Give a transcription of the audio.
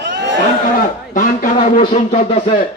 ধান কাটার মৌসুম চলতেছে।